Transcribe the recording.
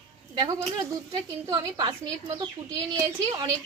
দেখো বন্ধুরা, দুধটা কিন্তু আমি 5 মিনিট মতো ফুটিয়ে নিয়েছি। অনেক।